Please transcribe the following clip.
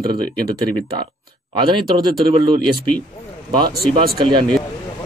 என்று தெரிவித்தார். அதனைத் தொடர்ந்து திருவள்ளூர் SP ப. சிபாஸ் கல்யாண்.